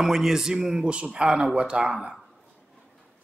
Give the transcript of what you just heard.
Mwenyezi Mungu Subhanahu wa Ta'ala.